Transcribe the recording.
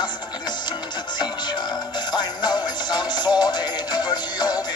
Listen to teacher. I know it sounds sordid, but you'll be.